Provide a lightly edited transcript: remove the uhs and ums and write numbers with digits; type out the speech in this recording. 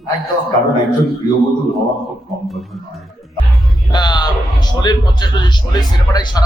কারণ একজন গৃহবধূ হওয়া খুব কম কথা নয়। শোলের 50 বছর, শোলে সিনেমাটাই সারা।